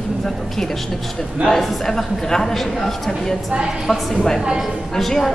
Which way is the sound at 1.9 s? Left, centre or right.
Centre.